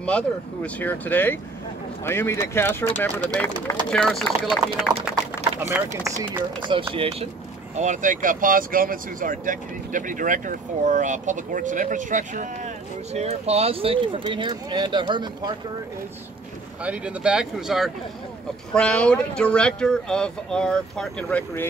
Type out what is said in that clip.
Mother, who is here today, Mayumi de Castro, member of the Bay Terraces Filipino American Senior Association. I want to thank Paz Gomez, who's our Deputy Director for Public Works and Infrastructure, who's here. Paz, thank you for being here. And Herman Parker is hiding in the back, who's our proud director of our Park and Recreation.